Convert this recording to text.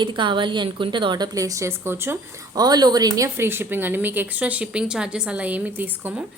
ఏది కావాలి అనుకుంటే అది ఆర్డర్ ప్లేస్ చేసుకోవచ్చు. All over India free shipping అండి. మీకు extra shipping charges అలా ఏమీ తీసుకోము.